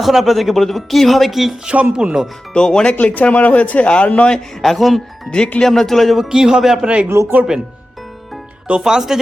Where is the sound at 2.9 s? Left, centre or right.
Left.